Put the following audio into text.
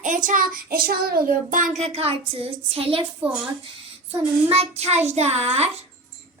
Eşyalar oluyor. Banka kartı, telefon, sonra makyajlar.